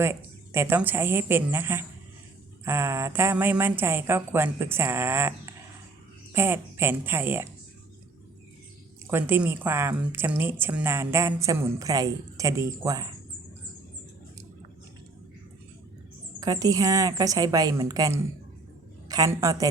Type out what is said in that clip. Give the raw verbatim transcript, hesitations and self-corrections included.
แต่ต้องใช้ให้เป็นนะคะ ถ้าไม่มั่นใจก็ควรปรึกษา แพทย์แผนไทยอ่ะ คนที่มีความชำนิชำนาญด้านสมุนไพรจะดีกว่า ข้อที่ห้าก็ใช้ใบเหมือนกัน คั้นเอาแต่